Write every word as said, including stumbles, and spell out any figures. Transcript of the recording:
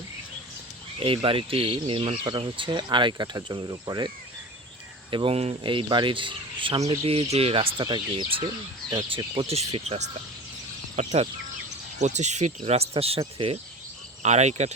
এই বাড়িটি নির্মাণ করা হচ্ছে আড়াই কাঠা জমির উপরে এবং এই বাড়ির সামনে দিয়ে যে রাস্তাটা গিয়েছে এটা হচ্ছে পঁচিশ ফিট রাস্তা, অর্থাৎ পঁচিশ ফিট রাস্তার সাথে আড়াই কাঠা।